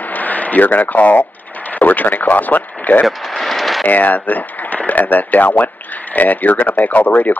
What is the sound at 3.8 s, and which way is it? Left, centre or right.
Speech, left.